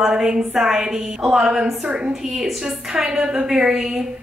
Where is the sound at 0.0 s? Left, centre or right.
Centre.